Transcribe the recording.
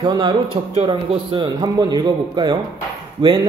변화로 적절한 것은 한번 읽어볼까요? When